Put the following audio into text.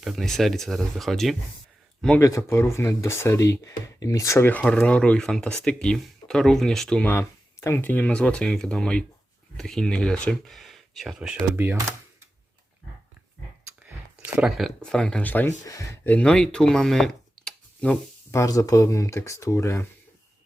Pewnej serii, co teraz wychodzi. Mogę to porównać do serii Mistrzowie Horroru i Fantastyki. To również tu ma, tam gdzie nie ma złota, wiadomo, i tych innych rzeczy. Światło się odbija. To jest Frankenstein. No i tu mamy no, bardzo podobną teksturę.